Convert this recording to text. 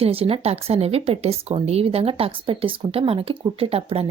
చిన్న చిన్న టక్స్ అనేవి పెట్టేసుకోండి. ఈ విధంగా టక్స్ పెట్టేసుకుంటే మనకి కుట్టేటప్పుడు